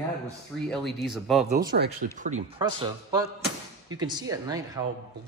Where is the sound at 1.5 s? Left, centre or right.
Right.